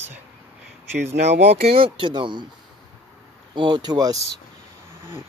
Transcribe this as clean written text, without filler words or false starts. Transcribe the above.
She's now walking up to them. Well, to us.